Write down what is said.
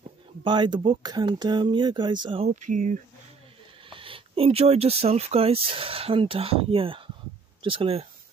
Buy the book, and yeah, guys, I hope you enjoyed yourself, guys. And yeah, just gonna.